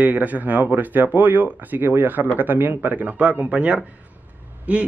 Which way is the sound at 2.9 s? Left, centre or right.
Right.